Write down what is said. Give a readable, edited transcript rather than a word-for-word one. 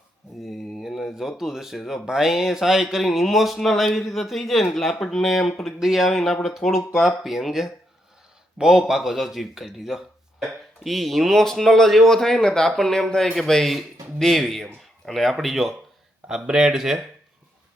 એને જોતું જ હશે. જો ભાઈ એ સહાય કરીને ઇમોશનલ આવી રીતે થઈ જાય ને, એટલે આપણને એમ થોડીક દયા આવીને આપણે થોડુંક તો આપીએ, સમજે? બહુ પાકો. જો જીભ કાઢી. જો, એ ઇમોશનલ જ એવો થાય ને તો આપણને એમ થાય કે ભાઈ દેવી એમ. અને આપણી જો આ બ્રેડ છે.